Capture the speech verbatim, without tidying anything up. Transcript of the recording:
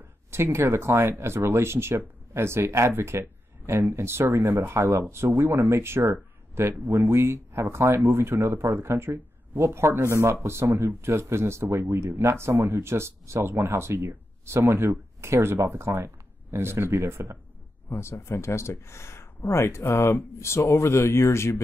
Taking care of the client as a relationship, as an advocate, and, and serving them at a high level. So we want to make sure that when we have a client moving to another part of the country, we'll partner them up with someone who does business the way we do, not someone who just sells one house a year, someone who cares about the client and is Yes. gonna be there for them. Well, that's fantastic. All right. Um, so over the years you've been